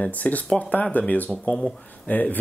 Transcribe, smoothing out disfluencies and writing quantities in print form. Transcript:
De ser exportada mesmo como